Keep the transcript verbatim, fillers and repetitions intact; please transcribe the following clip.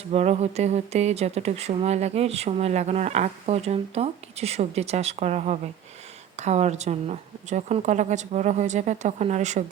বড় হতে হতে যতটুকু সময় লাগে, সময় লাগানোর আগ পর্যন্ত কিছু সবজি চাষ করা হবে খাওয়ার জন্য। যখন কলা গাছ বড় হয়ে যাবে তখন আরও সবজি।